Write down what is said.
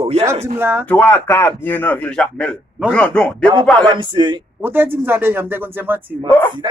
Sa w di m la? Twa ka byen nan vil Jakmèl. Grandon, depi w parèt. Misye. Ou te di m sa deja, m te konn se manti wi. Manti.